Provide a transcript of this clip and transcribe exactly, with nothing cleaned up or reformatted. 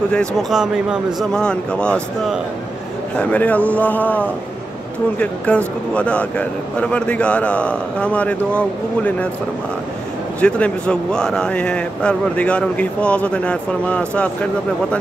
तुझे इस मुकाम इमाम ज़मान का वास्ता है मेरे अल्लाह, तू उनके कर्ज़ को तू अदा कर। परवरदिगारा हमारे दुआओं को कबूल इनायत फरमा। जितने भी ज़ुव्वार आए हैं परवरदिगारा उनकी हिफाज़त इनायत फरमा, साथ कर अपने वतन।